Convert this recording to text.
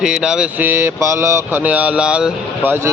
આવે છે પાલક અને આ લાલ ભાજી.